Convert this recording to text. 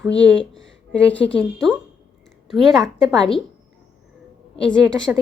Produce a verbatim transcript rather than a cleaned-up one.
ধুয়ে রেখে কিন্তু ধুয়ে রাখতে পারি। এই যে এটার সাথে।